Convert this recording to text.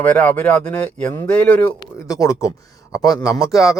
വരെ അവർ അതിന് എന്തേലും ഒരു ഇത് കൊടുക്കും. അപ്പോൾ നമുക്ക് ആകെ.